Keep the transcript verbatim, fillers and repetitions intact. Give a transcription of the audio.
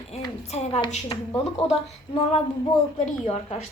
e, Senegal dişi gibi balık. O da normal bu balıkları yiyor arkadaşlar.